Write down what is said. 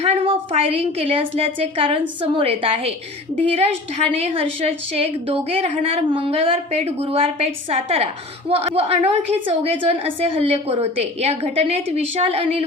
व फायरिंग केले असल्याचे कारण समोर येत आहे. धीरज ठाणे, हर्षद शेख दोघे राहणार मंगळवार पेठ, गुरुवार पेठ, सातारा व अनोळखी चौघे जण असे हल्लेखोर होते. या घटनेत विशाल अनिल.